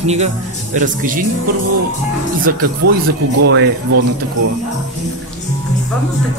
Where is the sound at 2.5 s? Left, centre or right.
Right.